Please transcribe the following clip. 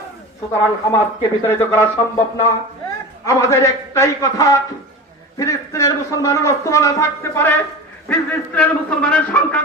সুতরাং হামাসকে বিতাড়িত করা সম্ভব না। আমাদের একটাই কথা, ফিলিস্তিনের মুসলমানের অস্ত্র না থাকতে পারে, ফিলিস্তিনের মুসলমানের সংখ্যা।